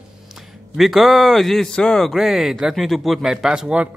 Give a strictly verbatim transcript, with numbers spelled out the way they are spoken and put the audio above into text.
Because it's so great. Let me to put my password.